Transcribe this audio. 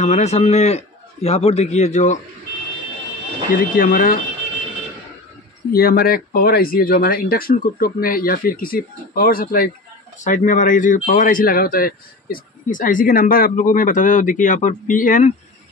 हमारे सामने यहाँ पर देखिए, जो ये देखिए हमारा, ये हमारा एक पावर आईसी है जो हमारा इंडक्शन कुकटॉप में या फिर किसी power supply side में हमारा ये जो पावर आईसी लगा होता है, इस आईसी के नंबर आप लोगों को मैं बता देता हूँ। देखिए यहाँ पर PN।